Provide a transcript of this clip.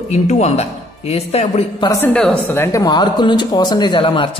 Into 100 వేస్తే అప్పుడు percentage వస్తుంది. అంటే మార్కుల నుంచి పర్సంటేజ్ ఎలా మార్చాలి?